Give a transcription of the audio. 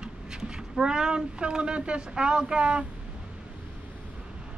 Brown filamentous alga.